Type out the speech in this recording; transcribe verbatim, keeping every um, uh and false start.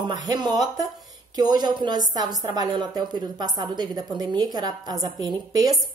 Remota, que hoje é o que nós estávamos trabalhando até o período passado devido à pandemia, que era as A P N Ps.